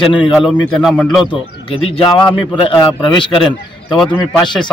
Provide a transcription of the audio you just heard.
निघालो. मी त्यांना म्हटलं होतो, कधी जेव्हा मी प्रवेश करेन तेव्हा तुम्ही 500.